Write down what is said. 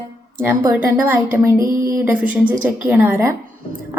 ഞാൻ പോയിട്ട് എൻ്റെ vitamin D deficiency check ചെയ്യണ വരെ.